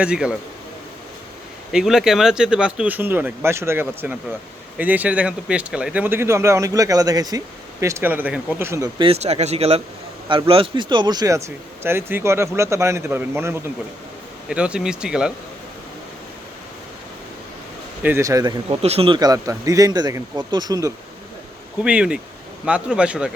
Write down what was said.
পেঁয়াজি কালার। এগুলা ক্যামেরার চাইতে বাস্তবে সুন্দর অনেক। 2200 টাকা পাচ্ছেন আপনারা। এই যে এই শাড়ি দেখেন তো, পেস্ট কালার। এটার মধ্যে কিন্তু আমরা অনেকগুলো কালার দেখাইছি। পেস্ট কালারটা দেখেন কত সুন্দর, পেস্ট আকাশি কালার। আর ব্লাউজ পিস তো অবশ্যই আছে, চাইলে থ্রি কোয়ার্টার ফুল হাতা বানিয়ে নিতে পারবেন মনের মতন করে। এটা হচ্ছে মিষ্টি কালার। এই যে শাড়ি দেখেন কত সুন্দর কালারটা, ডিজাইনটা দেখেন কত সুন্দর, খুবই ইউনিক, মাত্র 2200 টাকা।